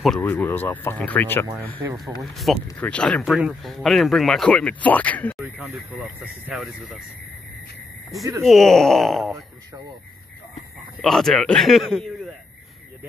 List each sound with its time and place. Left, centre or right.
0.2 s speech: left
1.8 s speech: right
2.3 s speech: centre
2.8 s speech: centre
3.3 s speech: centre
4.5 s speech: centre
5.4 s speech: right
6.5 s speech: centre
8.5 s speech: centre
11.0 s speech: centre